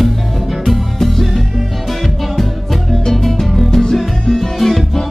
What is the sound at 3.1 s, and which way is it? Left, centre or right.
Music, centre.